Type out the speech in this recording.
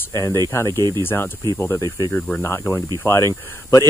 And they kind of gave these out to people that they figured were not going to be fighting. But